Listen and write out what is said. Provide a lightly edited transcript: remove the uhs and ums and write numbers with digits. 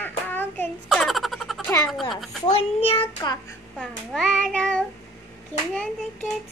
Arkansas, California, Colorado, Connecticut.